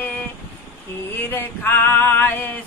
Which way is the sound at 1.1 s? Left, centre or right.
Left.